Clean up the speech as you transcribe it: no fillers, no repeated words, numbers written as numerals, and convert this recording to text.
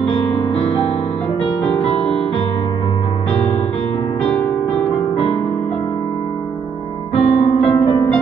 (no speech)